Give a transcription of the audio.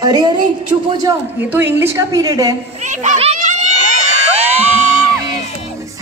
अरे अरे चुप हो जाओ, ये तो इंग्लिश का पीरियड है।